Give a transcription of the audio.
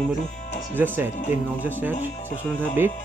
Número 17, terminal 17, estação B.